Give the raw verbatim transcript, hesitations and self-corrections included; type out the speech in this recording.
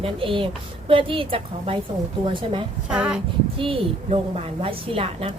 นั่นเอง เพื่อที่จะขอใบส่งตัวใช่ไหม ใช่ ไปที่โรงพยาบาลวชิระนะ